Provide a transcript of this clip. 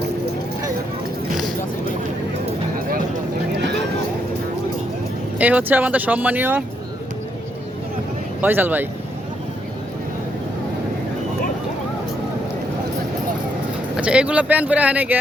এই হচ্ছে আমাদের সম্মানীয় ফয়সাল ভাই। আচ্ছা, এগুলো প্যান্ট পরে হয় নাকি?